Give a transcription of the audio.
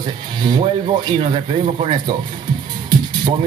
Vuelvo y nos despedimos con esto.